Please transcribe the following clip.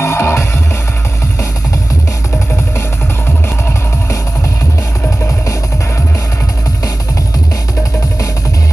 (no speech)